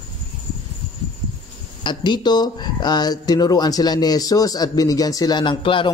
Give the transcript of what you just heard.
At dito, tinuruan sila ni Jesus at binigyan sila ng klarong